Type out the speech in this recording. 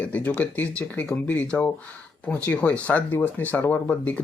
હતી. જોકે 30 જેટલી ગંભીર ઇજાઓ પહોંચી હોય 7 દિવસની સારવાર બાદ દીકરી.